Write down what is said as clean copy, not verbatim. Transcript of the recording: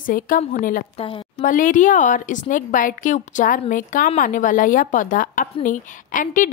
से कम होने लगता है। मलेरिया और स्नेक बाइट के उपचार में काम आने वाला यह पौधा अपनी एंटी